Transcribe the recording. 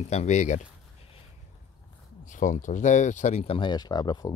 Véged. Ez fontos, de ő szerintem helyes lábra fog.